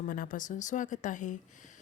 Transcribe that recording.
मनापासून स्वागत आहे.